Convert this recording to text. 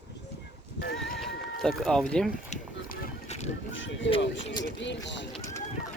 Так, Audi.